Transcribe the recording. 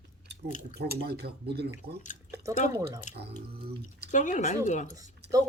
그 골고 많이 갖고 못 들렸고. 떡 해 먹으려고. 아. 떡을 많이 좋아. 떡.